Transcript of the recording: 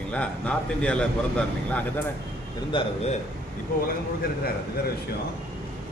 இல்லைங்களா? நார்த் இந்தியாவில் பிறந்தார் இல்லைங்களா? அங்கே தானே இருந்தார் அவர். இப்போ உலகம் முழுக்க இருக்கிறார், அது வேற விஷயம்.